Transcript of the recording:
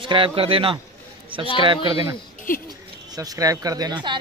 Subscribe कर देना, subscribe कर देना, सब्सक्राइब कर देना।